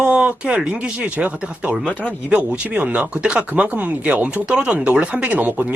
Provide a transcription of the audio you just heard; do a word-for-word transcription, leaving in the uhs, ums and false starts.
이렇게 링깃이 제가 그때 갔을 때 얼마였더라? 한 이백오십이었나? 그때가 그만큼 이게 엄청 떨어졌는데 원래 삼백이 넘었거든요.